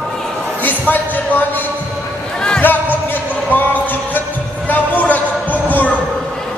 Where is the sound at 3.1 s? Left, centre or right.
Left.